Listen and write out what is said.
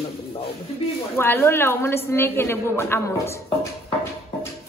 Bu ndaw bi. Waaw, loolu la mu ne su nekkee ne boobu amut.